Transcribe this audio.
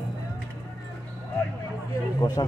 Cosas.